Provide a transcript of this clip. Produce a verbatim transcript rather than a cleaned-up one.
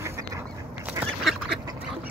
(no speech)